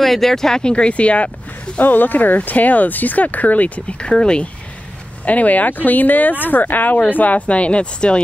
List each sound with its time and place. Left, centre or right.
0.0 s speech: centre; by 1.3 s left
1.8 s speech: left
4.1 s speech: centre
5.2 s speech: left